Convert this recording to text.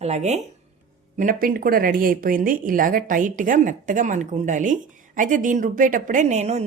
అలాగే మినప్పిండి కూడా రెడీ అయిపోయింది. ఇలాగ టైట్గా మెత్తగా మనకు ఉండాలి. అయితే దీన్ని రుబ్బేటప్పుడే నేను